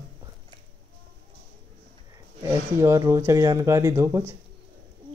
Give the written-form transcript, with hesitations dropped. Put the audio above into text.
ऐसी और रोचक जानकारी दो कुछ।